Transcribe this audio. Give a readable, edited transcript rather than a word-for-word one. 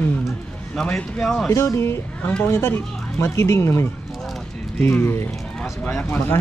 Nama YouTube-nya, Mas? Itu di angpaunya tadi, Mat Kiding namanya. Oh, Mat Kiding. Iya. Makasih banyak, Mas.